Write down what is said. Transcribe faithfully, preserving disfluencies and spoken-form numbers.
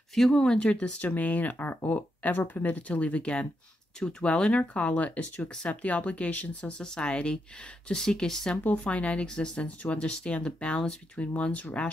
Few who enter this domain are ever permitted to leave again. To dwell in Irkalla is to accept the obligations of society, to seek a simple, finite existence, to understand the balance between one's rational